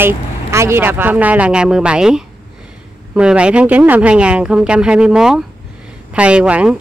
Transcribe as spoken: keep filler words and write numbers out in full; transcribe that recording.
A Di Đà Phật. Hôm nay là ngày mười bảy mười bảy tháng chín năm hai nghìn không trăm hai mươi mốt. Thầy Quảng.